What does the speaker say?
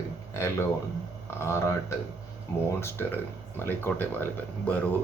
Alone, Aarattu, Monster, Malaikottai Vaaliban, Barroz.